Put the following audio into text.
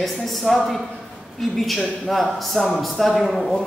16 sati i bit će na samom stadionu.